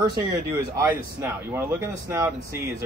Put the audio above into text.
First thing you're gonna do is eye the snout. You wanna look in the snout and see, is